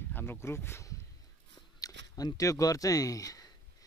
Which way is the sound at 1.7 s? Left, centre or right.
Left.